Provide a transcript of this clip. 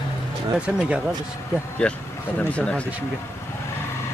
Gel sen de gel kardeşim gel. Gel. Sen de gel kardeşim gel.